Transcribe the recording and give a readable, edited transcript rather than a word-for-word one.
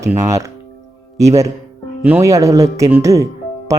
இவர் நோயாளர்களுக்கென்று.